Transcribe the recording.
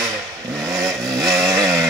(no speech)